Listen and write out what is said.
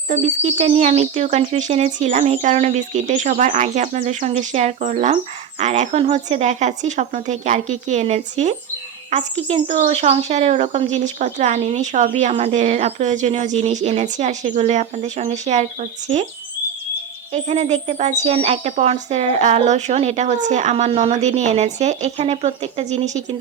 তো বিস্কিটটা নিয়ে আমি একটু কনফিউশনে ছিলাম, এই কারণে বিস্কিটটা সবার আগে আপনাদের সঙ্গে শেয়ার করলাম। আর এখন হচ্ছে দেখাচ্ছি স্বপ্ন থেকে আর কি কি এনেছি। আজকে কিন্তু সংসারের ওরকম জিনিসপত্র আনিনি, সবই আমাদের প্রয়োজনীয় জিনিস এনেছি আর সেগুলোই আপনাদের সঙ্গে শেয়ার করছি। এখানে দেখতে পাচ্ছেন একটা পন্ডসের লোশন, এটা হচ্ছে আমার ননদিনী এনেছে। এখানে প্রত্যেকটা জিনিসই কিন্তু